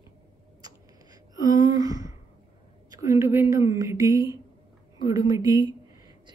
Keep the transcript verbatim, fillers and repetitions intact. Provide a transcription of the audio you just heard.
Uh, it's going to be in the MIDI. Go to MIDI. So